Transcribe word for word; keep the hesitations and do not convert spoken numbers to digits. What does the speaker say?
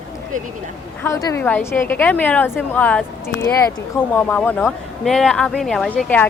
တွေ့ပြီးပြီလား။ ဟုတ်တွေ့ပြီပါရှင်ကဲကဲမေကတော့စင်ဟာဒီရဲ့ဒီခုံပေါ်မှာပေါ့နော်အများအားအားပေးနေရပါရှင်ကဲ။